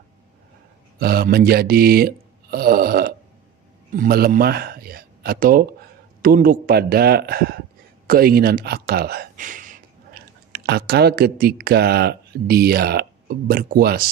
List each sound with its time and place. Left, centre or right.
0.9 s a man's voice: right